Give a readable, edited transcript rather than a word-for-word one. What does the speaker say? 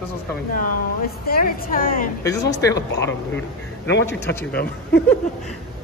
This one's coming. No, it's every time. They just want to stay at the bottom, dude. They don't want you touching them.